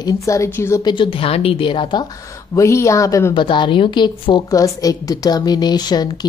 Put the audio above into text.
इन सारी चीज़ों पे जो ध्यान नहीं दे रहा था, वही यहाँ पे मैं बता रही हूँ कि एक फोकस, एक डिटर्मिनेशन कि।